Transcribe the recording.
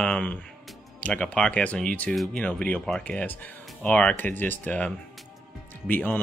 Like a podcast on YouTube, you know, video podcast, or I could just be on